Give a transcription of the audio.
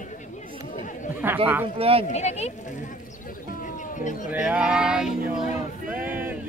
Cántale cumpleaños. Mira aquí. Cumpleaños.